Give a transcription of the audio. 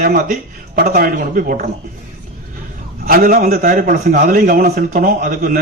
ஏமாத்தி படத்தை வாங்கிட்டு கொண்டு போய் போட்டுறணும். அதெல்லாம் வந்து தயாரிப்பாளர் சங்கம் அதுலயும் கவனம் செலுத்தணும். அதுக்கு.